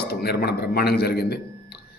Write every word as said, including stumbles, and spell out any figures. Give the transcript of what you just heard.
నిర్మాణం బ్రహ్మాండంగా జరిగింది.